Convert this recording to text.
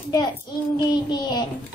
The ingredient.